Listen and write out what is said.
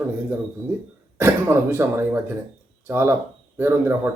ఏం జరుగుతుంది మనం చూసాం. మన ఈ మధ్యనే చాలా పేరొందిన హోటల్.